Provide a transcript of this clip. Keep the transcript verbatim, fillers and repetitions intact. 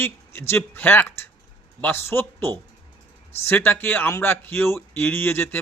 যে ফ্যাক্ট বা সত্য, সেটাকে আমরা কেউ এড়িয়ে যেতে।